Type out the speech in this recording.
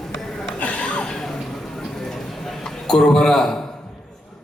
ಕುರುಬರ.